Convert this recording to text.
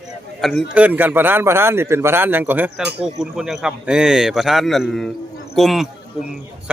อันเอิ้นกันประธานประธานนี่เป็นประธานหยังก่อนฮะ ท่านโคคุณพลยังคำ นี่ประธานนั่นกลุ่ม กลุ่ม